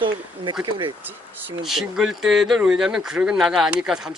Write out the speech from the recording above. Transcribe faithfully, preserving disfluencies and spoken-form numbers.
몇 개월 했지? 심을 때. 심을 때는 왜냐면 그런 건 나가 아니까.